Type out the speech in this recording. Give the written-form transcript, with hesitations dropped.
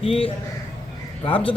ఈ రామచంద్ర.